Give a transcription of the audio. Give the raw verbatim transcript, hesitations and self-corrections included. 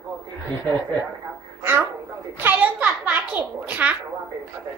เอ้า ใครรู้จักปลาเข็มคะ